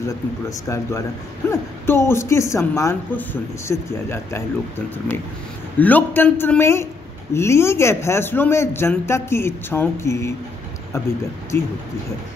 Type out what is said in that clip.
रत्न पुरस्कार द्वारा, है ना। तो उसके सम्मान को सुनिश्चित किया जाता है लोकतंत्र में। लोकतंत्र में लिए गए फैसलों में जनता की इच्छाओं की अभिव्यक्ति होती है।